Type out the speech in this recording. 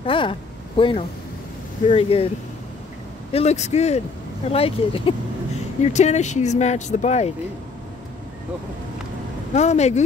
Ah, bueno. Very good. It looks good. I like it. Your tennis shoes match the bike. Oh, me.